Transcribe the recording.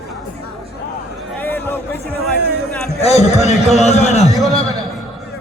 ওখানে কেউ আসবে না।